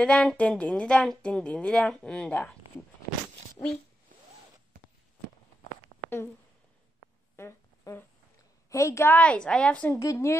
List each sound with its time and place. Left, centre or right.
0.0 s speech: centre
3.6 s speech: left
6.0 s speech: left
7.3 s a sound: left
8.6 s a woman's voice: left
9.1 s speech: centre
9.9 s speech: left